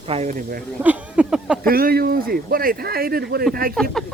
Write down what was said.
ถ่ายวันนี้ไหม ถืออยู่สิบ่ได้ถ่ายเด้อบ่ได้ถ่ายคลิป